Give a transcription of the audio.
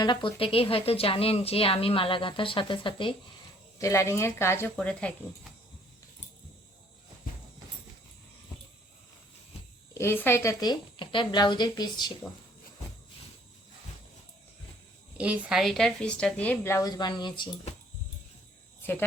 আপনারা প্রত্যেকেই হয়তো জানেন যে আমি মালা গাঁথার সাথে সাথে টেলারিংয়ের কাজও করে থাকি। এই শাড়িটাতে একটা ব্লাউজের পিস ছিল, এই শাড়িটার পিসটা দিয়ে ব্লাউজ বানিয়েছি, সেটা।